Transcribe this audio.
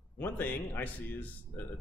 One thing I see is